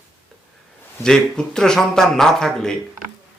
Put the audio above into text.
যে পুত্র সন্তান না থাকলে।